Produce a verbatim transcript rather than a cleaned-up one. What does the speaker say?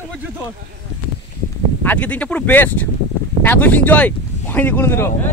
আজকে দিনটা পুরো বেস্ট, এত এনজয় হয়নি কোনোদিনও।